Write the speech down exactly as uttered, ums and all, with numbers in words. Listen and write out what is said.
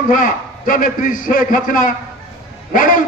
বন্ধুরা, জননেত্রী শেখ হাসিনা মডেল।